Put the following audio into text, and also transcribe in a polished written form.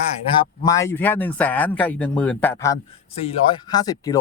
นะครับ ไมล์อยู่ที่100,000กับอีก18,450 กิโล